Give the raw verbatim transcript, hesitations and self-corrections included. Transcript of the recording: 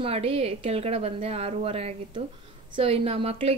ಮಾಡಿ ಕೆಳಗಡೆ ಬಂದೆ, ಆರೂವರೆ ಆಗಿತ್ತು. ಸೊ ಇನ್ನು ಮಕ್ಕಳಿಗೆ.